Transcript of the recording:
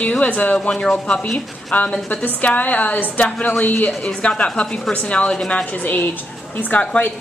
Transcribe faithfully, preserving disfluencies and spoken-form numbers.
Do as a one-year-old puppy, um, and, but this guy uh, is definitely, he's got that puppy personality to match his age. He's got quite